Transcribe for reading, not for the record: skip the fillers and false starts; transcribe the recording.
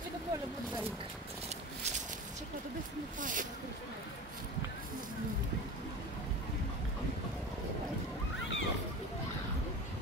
Ito po, Lubod. Check na to best mo pa.